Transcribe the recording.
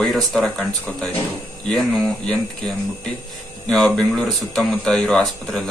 Virus ತರ ಕಾಣಿಸ್ಕೊತಾ ಇತ್ತು. ಏನು ಎಂತಕ್ಕೆ ಅಂದ್ಬಿಟ್ಟು ಬೆಂಗಳೂರು ಸುತ್ತಮುತ್ತ ಇರೋ ಆಸ್ಪತ್ರೆ.